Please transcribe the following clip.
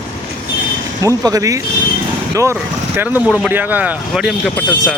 முன்பகுதி டோர் திறந்து மூடும்படியாக வடிவமைக்கப்பட்டது சார்.